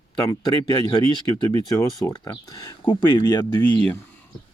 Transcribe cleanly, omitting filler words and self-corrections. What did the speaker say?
Там 3-5 горішків тобі цього сорта. Купив я дві.